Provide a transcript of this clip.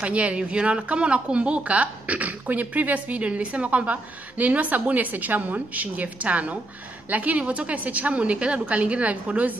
Fanyia review. Na kama unakumbuka kwenye previous video nilisema kwamba nilinunua sabuni ya Sechamon shilingi 5,000, lakini nilipotoka Sechamon nikaenda duka lingine la vipodozi.